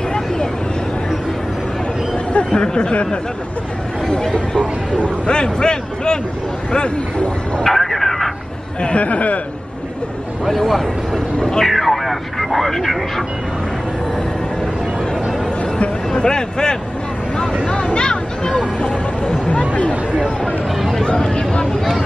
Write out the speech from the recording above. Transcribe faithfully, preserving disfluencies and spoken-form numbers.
Fren, Fren, Fren, Fren. Negative. You don't ask the questions. Fren, Fren. No, no, no, no me gusta. Papi.